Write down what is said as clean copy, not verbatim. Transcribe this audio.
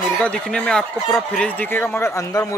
मुर्गा दिखने में आपको पूरा फ्रेश दिखेगा, मगर अंदर।